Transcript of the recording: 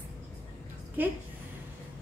Okay.